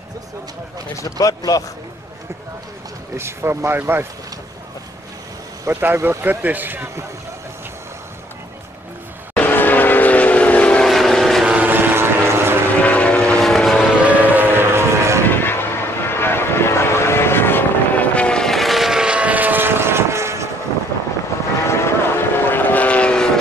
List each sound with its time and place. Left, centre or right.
0.9 s speech: left
3.2 s speech: right
5.7 s speech: right
9.3 s vehicle: left
10.9 s vehicle: centre
11.4 s vehicle: centre
12.8 s vehicle: centre
13.4 s vehicle: centre
14.0 s train: right
15.2 s vehicle: left; by 20.4 s right
21.6 s vehicle: left; by 23.4 s centre